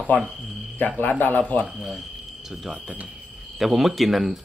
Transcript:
พร จากร้านดาราพร สุดยอดตัวนี้ แต่ผมมากินนั่น